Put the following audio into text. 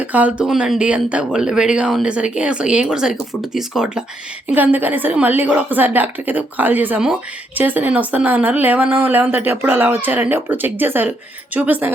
కాలుతూ ఉందండి. అంతా ఒళ్ళు వేడిగా ఉండేసరికి అసలు ఏం కూడా సరిగ్గా ఫుడ్ తీసుకోవట్లే. ఇంకా అందుకనేసరికి మళ్ళీ కూడా ఒకసారి డాక్టర్కి అయితే కాల్ చేసాము. చేస్తే నేను వస్తున్నా అన్నారు. 11, 11:30 అప్పుడు అలా వచ్చారండి. అప్పుడు చెక్ చేశారు. చూపిస్తాను.